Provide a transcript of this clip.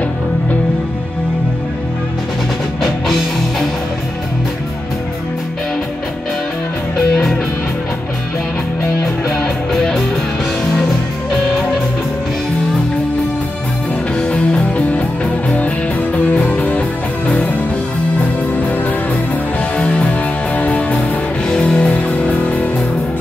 (no speech)